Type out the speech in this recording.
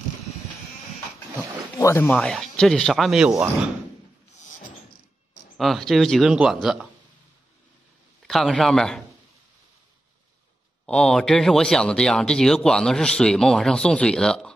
我的妈呀，这里啥也没有啊！啊，这有几根管子，看看上面。哦，真是我想的这样，这几个管子是水吗？往上送水的。